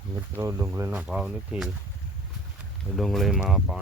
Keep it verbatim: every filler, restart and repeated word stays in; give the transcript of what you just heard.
મિત્રો, ડુંગળીના ભાવ નથી. ડુંગળીમાં પાણી.